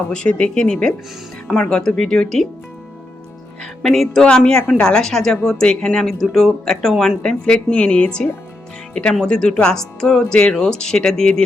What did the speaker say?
অবশ্যই দেখে নেবেন আমার গত ভিডিওটি। মানে তো আমি এখন ডালা সাজাবো। তো এখানে আমি দুটো একটা one time plate নিয়ে নিয়েছি, এটার মধ্যে দুটো আস্ত যে রোস্ট সেটা দিয়ে দিলাম।